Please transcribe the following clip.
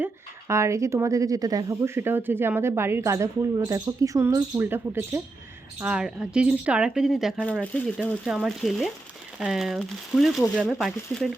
আর এই যে তোমাদেরকে যেটা দেখাবো সেটা হচ্ছে যে আমাদের বাড়ির গাঁদা ফুলগুলো দেখো কি সুন্দর ফুলটা ফুটেছে। আর যে জিনিসটা আর একটা জিনিস দেখানোর আছে, যেটা হচ্ছে আমার ছেলে স্কুলের প্রোগ্রামে পার্টিসিপেট।